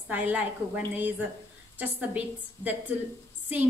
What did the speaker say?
I like when it's just a bit that thin.